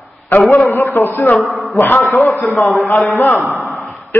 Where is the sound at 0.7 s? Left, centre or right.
Left.